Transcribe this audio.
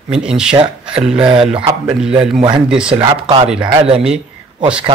من إنشاء المهندس العبقري العالمي أوسكار.